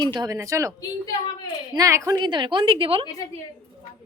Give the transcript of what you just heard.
কিনতে হবে না, চলো। কিনতে হবে। না, এখন কিনতে হবে না। কোন দিক দিয়ে বলো? এটা দিয়ে।